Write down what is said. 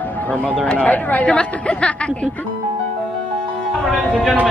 Her mother and I. Her mother and I. Ladies and gentlemen.